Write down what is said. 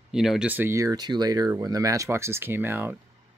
You know, just a year or two later when the Matchboxes came out.